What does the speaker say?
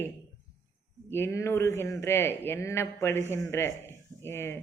எண்ணுறுகின்ற, எண்ணப்படுகின்ற.